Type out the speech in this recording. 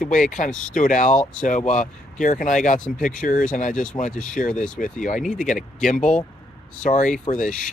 The way it kind of stood out. So Garrick and I got some pictures, and I just wanted to share this with you. I need to get a gimbal. Sorry for the